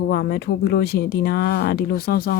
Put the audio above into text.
ပါမယ်ထိုးပြီးလို့ရှိရင်ဒီနားဒီလိုစောင်းစောင်း။